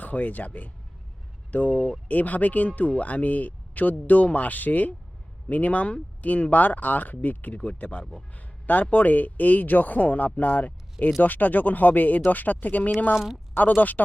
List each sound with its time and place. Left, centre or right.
0.0 s speech: left
7.6 s speech: left